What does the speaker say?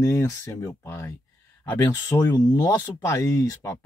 Meu Pai. Abençoe o nosso país, papai.